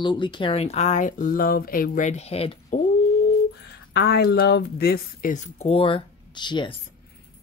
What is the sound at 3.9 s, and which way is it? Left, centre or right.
Speech, left.